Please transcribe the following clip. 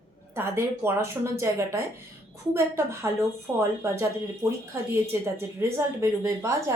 তাদের পড়াশোনার জায়গাটায় খুব একটা ভালো ফল, বা যাদের পরীক্ষা দিয়েছে তাদের রেজাল্ট বেরোবে, বা।